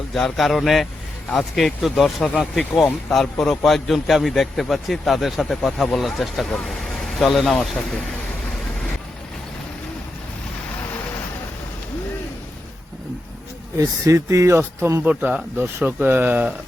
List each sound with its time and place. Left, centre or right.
0.1 s a man's voice: centre
13.7 s speech: right
15.0 s speech: centre
15.5 s speech: right